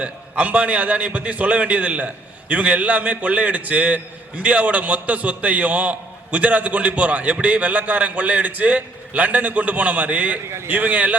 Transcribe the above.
அம்பானி அதானியை பத்தி சொல்ல வேண்டியதில்லை. இவங்க எல்லாமே கொள்ளையடிச்சு இந்தியாவோட மொத்த சொத்தையும் குஜராத் கொண்டு போறான். எப்படி வெள்ளைக்காரன் கொள்ளையடிச்சு லண்டனுக்கு கொண்டு போன மாதிரி இவங்க எல்லா.